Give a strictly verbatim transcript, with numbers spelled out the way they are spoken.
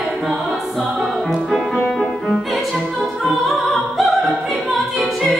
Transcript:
Sarò e cento trappole prima di.